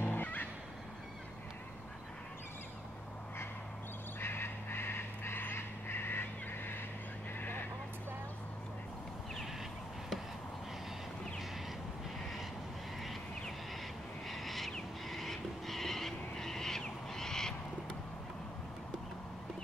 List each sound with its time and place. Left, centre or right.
0.0 s music: left
4.2 s crow: left
7.3 s vehicle: left
14.3 s a sound: centre
15.0 s wild animals: centre